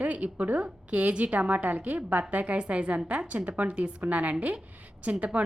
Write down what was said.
ఇప్పుడు KG టమాటాలకి బత్తాకాయ size అంతా చింతపండు తీసుకున్నానండి. చింతపండు.